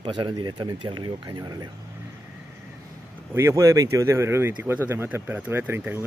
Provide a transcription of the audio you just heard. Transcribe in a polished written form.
Pasaran directamente al río Cañaveralejo. Hoy es jueves 22 de febrero de 24, tenemos una temperatura de 31